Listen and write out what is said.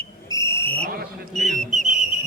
Lars Sten.